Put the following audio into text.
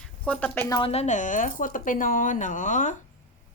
โคตรไปนอนแล้วเหรอโคตรไปนอนเหรอ